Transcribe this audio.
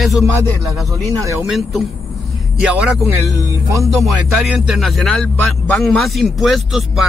Pesos más de la gasolina de aumento. Y ahora con el Fondo Monetario Internacional van más impuestos para.